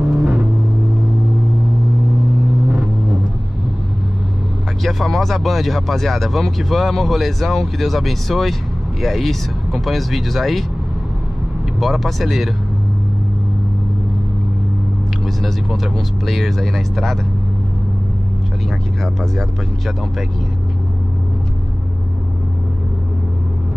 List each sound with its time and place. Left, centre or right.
0.2 s vehicle: centre
4.8 s speech: centre
11.8 s speech: centre
15.2 s speech: centre